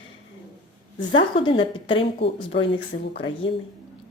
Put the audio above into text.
Заходи на підтримку Збройних сил України.